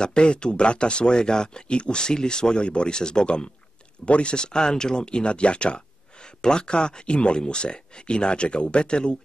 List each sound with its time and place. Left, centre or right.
0.0 s speech: left
2.6 s speech: left
2.9 s speech: left
4.0 s speech: left
6.4 s speech: left